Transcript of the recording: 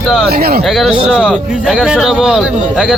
1100, 1100 double.